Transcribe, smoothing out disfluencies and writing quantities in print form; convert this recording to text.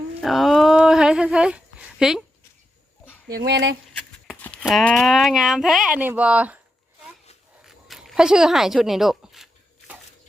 โอ้ยเฮ้ยเฮ้ยเฮ้ยพิง เลี้ยงแม่เลย งามแท้อันนี้บอ ให้ชื่อหายชุดนี้ลูก